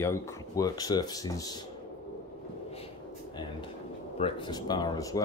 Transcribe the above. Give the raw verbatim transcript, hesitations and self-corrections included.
Oak work surfaces and breakfast bar as well.